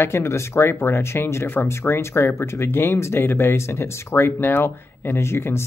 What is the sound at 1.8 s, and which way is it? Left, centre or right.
Speech, left.